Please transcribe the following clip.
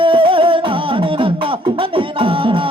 நானே நன்னா நன்னே நானா.